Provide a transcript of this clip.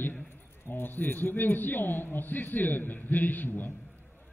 En CSO, mais aussi en CCE, Verichou. Hein.